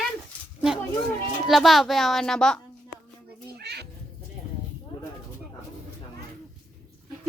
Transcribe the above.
เนี่ย แล้วบ่าวไปเอาอันนะบ่